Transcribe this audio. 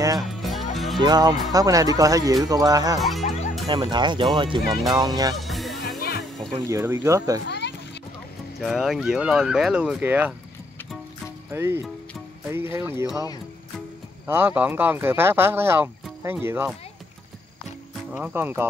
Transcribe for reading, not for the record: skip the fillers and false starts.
Nha. Chịu không? Phát bữa nay đi coi thả diều với cô ba ha. Nay mình thả ở chỗ trường mầm non nha. Một con diều đã bị rớt rồi. Trời ơi, con diều lôi con bé luôn rồi kìa. Ê, thấy con diều không? Đó, còn con kìa, Phát thấy không? Thấy con diều không? Đó, có con cò.